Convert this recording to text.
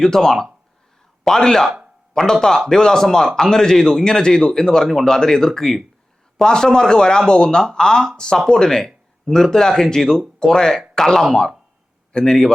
വിരുദ്ധമാണ്, പാടില്ല, പണ്ടത്തെ ദേവദാസന്മാർ അങ്ങനെ ചെയ്തു ഇങ്ങനെ ചെയ്തു എന്ന് പറഞ്ഞുകൊണ്ട് അതിനെ എതിർക്കുകയും പാസ്റ്റർമാർക്ക് വരാൻ പോകുന്ന ആ സപ്പോർട്ടിനെ നിർത്തലാക്കുകയും ചെയ്തു കുറെ കള്ളന്മാർ എന്നെനിക്ക്.